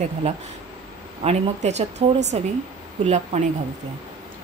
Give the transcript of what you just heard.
घाला आणि मग त्याच्यात थोडंसं मी गुलाब पाणी घालते.